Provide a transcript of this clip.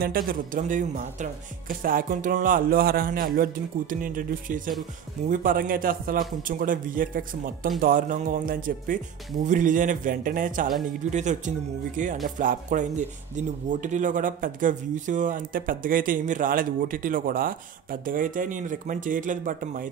అంటే అది రుద్రందేవి మాత్రమే. ఇక శాకుంతలంలో అల్లు అర్హని అల్లు అర్జున్ కూతుర్ని ఇంట్రడ్యూస్ చేశారు. మూవీ పరంగా అయితే అసలు కొంచెం కూడా విఎఫ్ఎక్స్ మొత్తం దారుణంగా ఉందని చెప్పి మూవీ రిలీజ్ అయిన వెంటనే చాలా నెగిటివిటీ అయితే వచ్చింది మూవీకి, అంటే ఫ్లాప్ కూడా అయింది. దీన్ని ఓటీటీలో కూడా పెద్దగా వ్యూస్ అంతే పెద్దగా అయితే ఏమీ రాలేదు. ఓటీటీలో కూడా పెద్దగా అయితే నేను రికమెండ్ చేయట్లేదు, బట్.